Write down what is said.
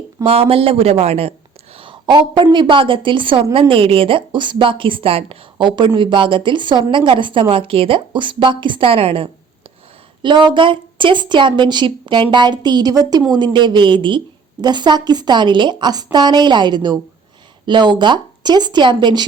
മാമല്ലപുരമാണ്. Open വിഭാഗത്തിൽ സ്വർണം നേടിയത് ഉസ്ബെക്കിസ്ഥാൻ. ഓപ്പൺ വിഭാഗത്തിൽ സ്വർണം കരസ്ഥമാക്കിയത് ഉസ്ബെക്കിസ്ഥാനാണ്. ലോക ചെസ് ചാമ്പ്യൻഷിപ്പ് 2023-ന്റെ വേദി ഖസാക്കിസ്ഥാനിലെ അസ്താനയിലായിരുന്നു. ലോക ചെസ് ചാമ്പ്യൻഷിപ്പ്.